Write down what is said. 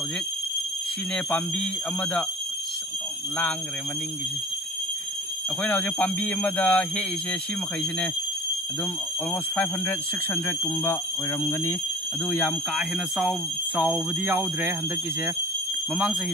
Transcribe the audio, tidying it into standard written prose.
ꯍꯧꯖꯤꯛ ꯁꯤꯅꯦ ꯄꯥꯝꯕꯤ ꯑꯃꯗ ꯂꯥꯡꯈ꯭ꯔꯦ ꯃꯅꯤꯡꯒꯤꯁꯦ꯫ ꯑꯩꯈꯣꯏꯅ ꯍꯧꯖꯤꯛ ꯄꯥꯝꯕꯤ ꯑꯃꯗ ꯍꯦꯛꯏꯁꯦ ꯁꯤ ꯃꯈꯩꯁꯤꯅꯦ꯫ ꯑꯗꯨꯝ ꯑꯣꯜꯃꯣꯁ 500 600 ꯀꯨꯝꯕ ꯑꯣꯏꯔꯝꯒꯅꯤ꯫ ꯑꯗꯨ ꯌꯥꯝ ꯀꯥ ꯍꯦꯟꯅ ꯆꯥꯎꯕꯗꯤ ꯌꯥꯎꯗ꯭ꯔꯦ ꯍꯟꯗꯛꯀꯤꯁꯦ꯫ ꯃꯃꯥꯡ ꯆꯍꯤ꯫